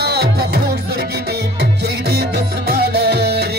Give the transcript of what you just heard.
په خوږ زړګي مې کېږدي دسمال.